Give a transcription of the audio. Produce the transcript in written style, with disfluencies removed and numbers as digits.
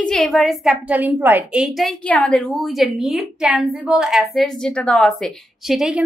যে average capital employed, এইটাই কি আমাদের ওই যে NEET tangible assets যেটা দেওয়া আছে সেটাই কিন্তু।